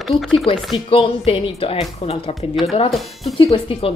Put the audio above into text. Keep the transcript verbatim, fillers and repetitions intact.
Tutti questi contenitori, ecco un altro appendino dorato, tutti questi contenitori.